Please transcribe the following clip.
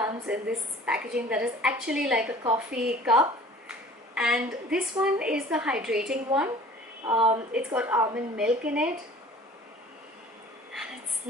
Comes in this packaging that is actually like a coffee cup, and this one is the hydrating one. It's got almond milk in it, and it